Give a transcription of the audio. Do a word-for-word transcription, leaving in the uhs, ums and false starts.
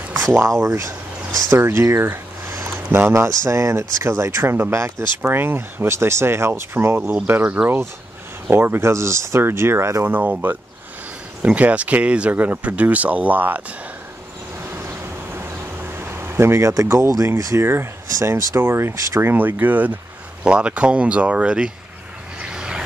Flowers, it's third year. Now I'm not saying it's because I trimmed them back this spring, which they say helps promote a little better growth, or because it's third year, I don't know, but them Cascades are gonna produce a lot. Then we got the Goldings here, same story, extremely good. A lot of cones already.